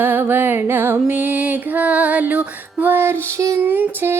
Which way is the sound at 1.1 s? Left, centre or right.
Right.